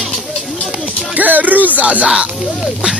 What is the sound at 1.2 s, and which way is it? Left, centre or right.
Music, right.